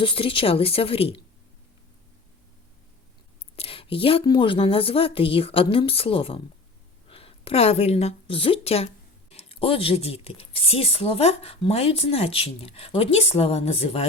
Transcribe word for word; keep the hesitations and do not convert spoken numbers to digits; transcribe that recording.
Зустрічалися в грі? Як можна назвати їх одним словом? Правильно, взуття. Отже, діти, всі слова мають значення. Одні слова називають.